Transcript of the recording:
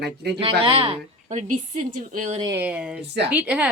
நாங்க ஒரு டிஷ் செஞ்சு ஒரு